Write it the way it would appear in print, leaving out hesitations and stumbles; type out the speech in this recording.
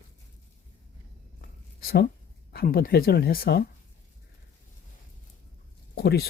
그래서 한번 회전을 해서 고리수.